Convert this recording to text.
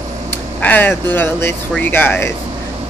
I have to do another list for you guys.